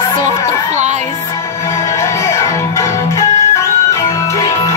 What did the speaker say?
Swat the flies.